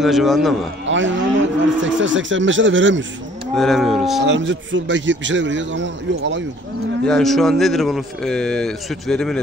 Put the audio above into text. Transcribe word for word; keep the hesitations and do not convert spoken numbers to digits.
Civarında mı? Aynen ama yani seksen seksen beşe de veremiyoruz. Veremiyoruz. Alanımızı tutsa belki yetmişe de vereceğiz ama yok, alan yok. Yani şu an nedir bunun e, süt verimi nedir?